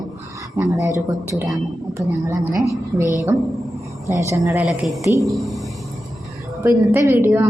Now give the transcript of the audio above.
ഞങ്ങളുടെ ഒരു കൊച്ചു ഗ്രാമം. അപ്പോൾ ഞങ്ങളങ്ങനെ വേഗം റേഷൻ കടയിലൊക്കെ എത്തി. അപ്പോൾ ഇന്നത്തെ വീഡിയോ.